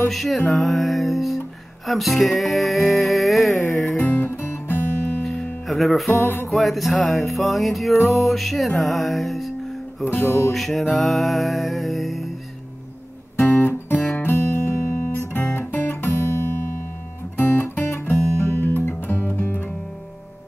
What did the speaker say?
Ocean eyes, I'm scared. I've never flown from quite this high, falling into your ocean eyes, those ocean eyes.